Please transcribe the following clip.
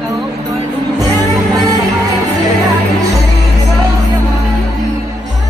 There are many things that I could change.